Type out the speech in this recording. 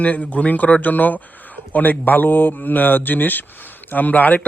Grooming করার জন্য অনেক ভালো জিনিস। আমরা আরেকটা।